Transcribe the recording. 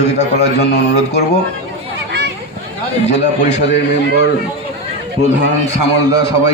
সহযোগিতা করার জন্য অনুরোধ করব। জেলা পরিষদের মেম্বার, প্রধান, সামলদা সবাই।